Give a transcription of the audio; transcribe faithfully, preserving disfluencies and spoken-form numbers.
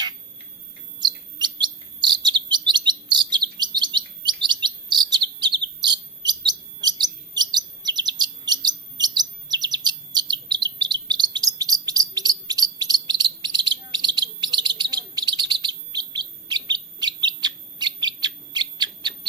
(no speech)